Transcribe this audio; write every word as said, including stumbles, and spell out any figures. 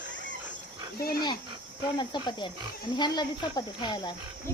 शिवण्या, कोणाला चपाती आण आणि ह्यांना बी चपाती खायला आण.